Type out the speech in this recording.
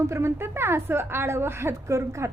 म्हणतात ना, असं आडवा हात करून खात.